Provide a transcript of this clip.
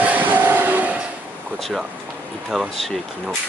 こちら板橋駅の。